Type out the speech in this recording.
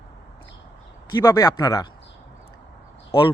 কিভাবে আপনারা অল্প